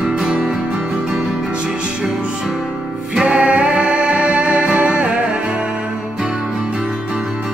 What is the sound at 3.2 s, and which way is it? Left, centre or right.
Music, right.